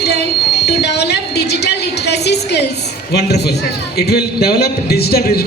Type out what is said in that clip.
To develop digital literacy skills. Wonderful. It will develop digital.